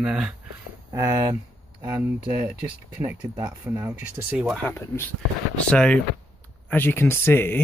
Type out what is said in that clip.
There, and just connected that for now just to see what happens. So as you can see,